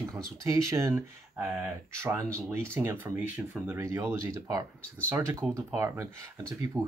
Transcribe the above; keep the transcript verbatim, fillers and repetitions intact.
Consultation, uh, translating information from the radiology department to the surgical department and to people.